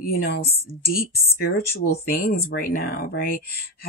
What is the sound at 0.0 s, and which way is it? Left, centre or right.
Speech, left.